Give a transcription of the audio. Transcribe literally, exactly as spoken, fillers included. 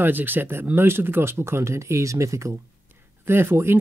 Sides accept that most of the Gospel content is mythical. Therefore,